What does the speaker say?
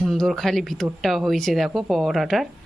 সুন্দর খালি ভিতরটা হয়েছে দেখো পরোটাটার।